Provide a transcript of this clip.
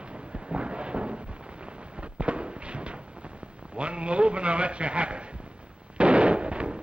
One move and I'll let you have it.